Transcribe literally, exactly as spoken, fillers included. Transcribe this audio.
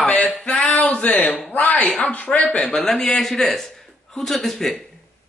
Bad thousand. Right. I'm tripping. But let me ask you this. Who took this pic?